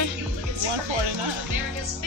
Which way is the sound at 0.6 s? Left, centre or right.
Right.